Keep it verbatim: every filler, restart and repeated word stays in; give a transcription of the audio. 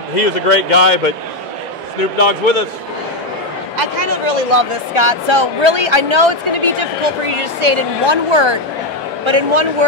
He was a great guy, but Snoop Dogg's with us. I kind of really love this, Scott. So really, I know it's gonna be difficult for you to say it in one word, but in one word,